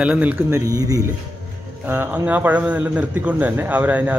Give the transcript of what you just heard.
നിലനിൽക്കുന്ന രീതിയിൽ അങ്ങ് ആ പഴമ നിലനിർത്തിക്കൊണ്ട് തന്നെ അവരതിനെ.